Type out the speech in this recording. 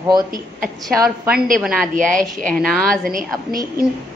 बहुत ही अच्छा और फन डे बना दिया है शहनाज ने अपनी इन।